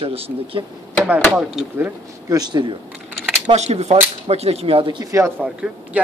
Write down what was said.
Arasındaki temel farklılıkları gösteriyor. Başka bir fark, makine kimyadaki fiyat farkı.